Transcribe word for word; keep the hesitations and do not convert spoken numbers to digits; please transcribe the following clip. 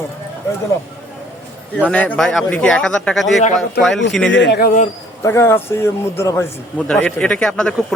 এই দিলাম। মানে ভাই, আপনি কি এক হাজার টাকা দিয়ে কয়েল কিনে নিলেন? এক হাজার টাকা আছে মুদ্রা পাইছি। মুদ্রা, এটা- এটা কি আপনাদের খুব?